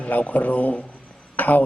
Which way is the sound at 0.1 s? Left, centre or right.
Left.